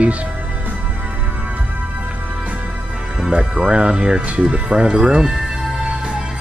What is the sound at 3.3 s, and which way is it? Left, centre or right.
Speech, right.